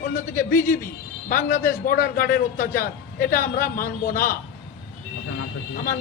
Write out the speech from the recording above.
অন্যদিকে BGB, Bangladesh border গার্ডের অত্যাচার, এটা আমরা মানব না। আমার।